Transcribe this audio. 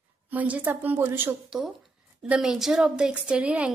म्हणजेच आपण बोलू शकतो, the measure of the exterior.